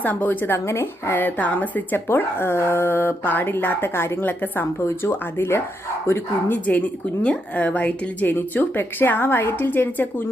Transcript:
സംഭവിച്ചത്. അങ്ങനെ താമസിച്ചപ്പോൾ പാടില്ലാത്ത കാര്യങ്ങളൊക്കെ സംഭവിച്ചു. അതിൽ ഒരു കുഞ്ഞ് വയറ്റിൽ ജനിച്ചു. പക്ഷെ ആ വയറ്റിൽ ജനിച്ച